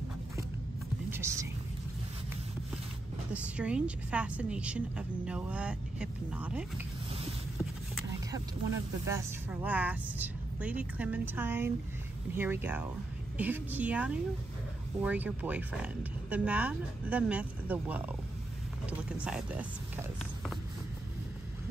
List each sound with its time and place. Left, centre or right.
1.1 s a sound: centre
3.3 s speech: centre
8.3 s speech: centre